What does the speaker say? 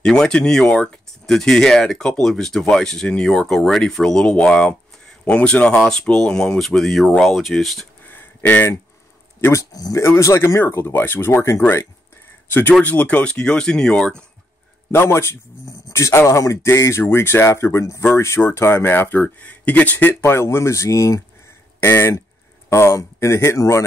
He went to New York. He had a couple of his devices in New York already for a little while. One was in a hospital and one was with a urologist. And it was like a miracle device. It was working great. So George Lakhovsky goes to New York. Not much, just I don't know how many days or weeks after, but very short time after, he gets hit by a limousine and in a hit and run.